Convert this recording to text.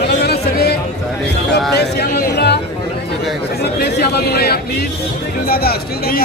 सगळे अरे काय. प्रेस या बाजूला. ठीक आहे इकडे. प्रेस या बाजूला या प्लीज.